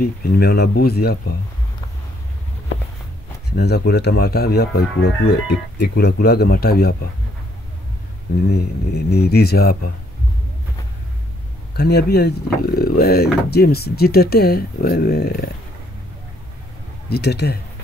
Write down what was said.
Vipi, nimeona buzi hapa, sinaanza kuleta matawi hapa, ikulakulage matawi hapa, ni lishe hapa. Kaniambia, we James, jitetee wewe, jitetee.